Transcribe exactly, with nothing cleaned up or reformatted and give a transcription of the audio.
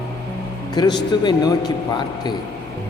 கிறிஸ்துவை நோக்கி பார்த்து.